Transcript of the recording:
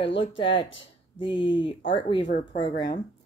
I looked at the Artweaver program.